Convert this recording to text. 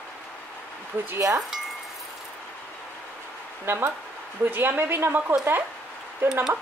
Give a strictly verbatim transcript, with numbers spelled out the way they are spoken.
भुजिया, नमक, भुजिया में भी नमक होता है तो नमक।